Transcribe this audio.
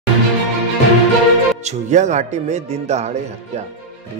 छुहिया घाटी में दिन दहाड़े हत्या।